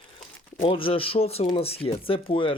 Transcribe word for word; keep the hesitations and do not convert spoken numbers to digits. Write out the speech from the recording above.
Отже, що це у нас є? Це пуер.